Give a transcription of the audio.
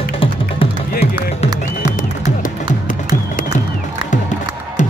ये क्या है?